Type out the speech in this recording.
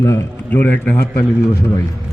জোরে একটা হাততালি দিব সবাই।